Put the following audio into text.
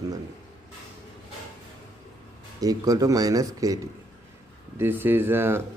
Equal to minus KT. This is.